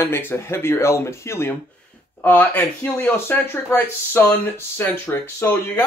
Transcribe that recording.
Makes a heavier element, helium. And heliocentric, right? Sun-centric. So you got